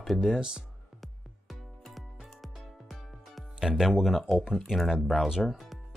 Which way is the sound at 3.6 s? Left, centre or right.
Centre.